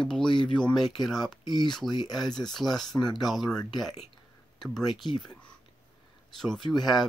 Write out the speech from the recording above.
Believe you'll make it up easily, as it's less than $1 a day to break even. So if you have